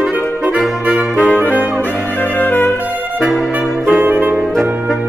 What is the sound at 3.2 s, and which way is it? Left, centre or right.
Music, centre.